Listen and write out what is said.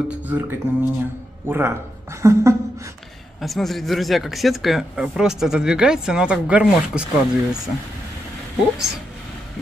Зыркать на меня. Ура! А смотрите, друзья, как сетка просто отодвигается, она так в гармошку складывается. Упс.